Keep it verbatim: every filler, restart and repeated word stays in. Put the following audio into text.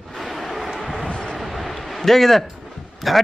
देख इधर।